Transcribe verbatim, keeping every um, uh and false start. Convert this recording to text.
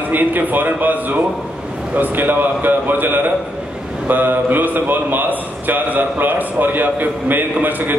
ईद के फ़ौरन बाद ज़ू, उसके अलावा आपका बुर्ज अल अरब, ब्लू सिम्बॉल मास, चार हज़ार प्लाट्स और ये आपके मेन कमर्शियल के।